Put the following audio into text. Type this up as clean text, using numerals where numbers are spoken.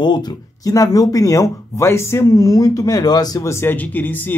Outro, que na minha opinião vai ser muito melhor se você adquirisse.